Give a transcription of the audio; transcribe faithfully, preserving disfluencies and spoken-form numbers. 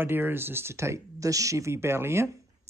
Idea is, is to take this Chevy Bel Air.